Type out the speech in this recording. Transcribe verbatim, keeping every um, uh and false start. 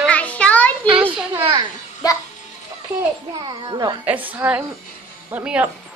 I showed you some. The put it down. No, it's time. Let me up.